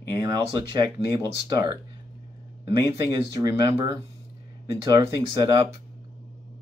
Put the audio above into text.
And I also check enable at start. The main thing is to remember until everything's set up,